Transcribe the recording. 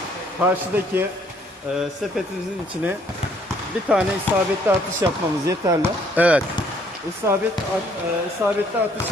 Karşıdaki sepetimizin içine bir tane isabetli atış yapmamız yeterli. Evet. İsabetli atış.